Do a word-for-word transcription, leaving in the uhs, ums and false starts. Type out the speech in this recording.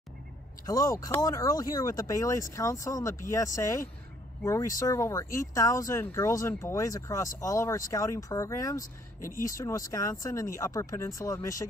Hello, Colin Earl here with the Bay Lakes Council and the B S A, where we serve over eight thousand girls and boys across all of our scouting programs in eastern Wisconsin and the Upper Peninsula of Michigan.